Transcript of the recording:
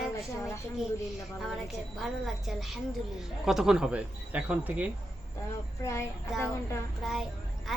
সময় থেকে আমার ভালো লাগছে আলহামদুলিল্লাহ। কতক্ষণ হবে এখন থেকে? প্রায় আধা ঘন্টা। প্রায়।